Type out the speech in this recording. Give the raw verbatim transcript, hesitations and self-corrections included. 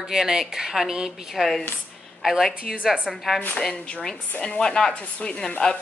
Organic honey because I like to use that sometimes in drinks and whatnot to sweeten them up.